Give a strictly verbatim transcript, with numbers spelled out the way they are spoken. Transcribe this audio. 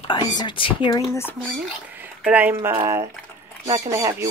Eyes are tearing this morning, but I'm uh, not gonna have you